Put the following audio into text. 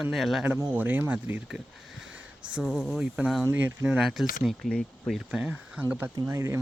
வந்து எல்லா இடமும் ஒரே மாதிரி இருக்குது. ஸோ இப்போ நான் வந்து ஏற்கனவே ரேட்டில் ஸ்னேக் லேக் போயிருப்பேன். அங்கே பார்த்தீங்கன்னா இதே.